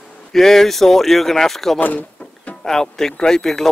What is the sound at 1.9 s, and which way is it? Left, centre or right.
Music, left.